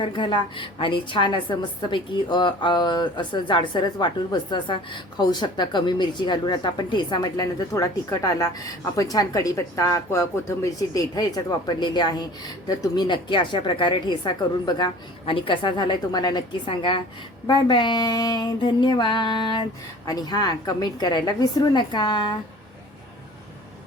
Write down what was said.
घाला आणि छान असं मस्तपैकी असं जाडसरच वाटून मस्त असा खाऊ शकता कमी मिरची घालून. आता आपण ठेचा म्हटल्यानंतर थोडा तिखट आला. आपण छान कढीपत्ता, कोथिंबीरची देठं याच्यात वापरलेले आहे. तर तुम्ही नक्की अशा प्रकारे ठेचा करून बघा आणि कसा झाला आहे तुम्हाला नक्की सांगा. बाय बाय, धन्यवाद. आणि हां, कमेंट करायला विसरू नका.